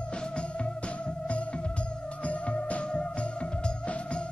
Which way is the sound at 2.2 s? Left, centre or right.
Left.